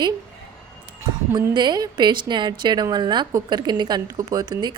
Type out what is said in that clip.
ముందే పేస్ట్ని యాడ్ చేయడం వల్ల కుక్కర్ కిందకి అంటుకుపోతుంది.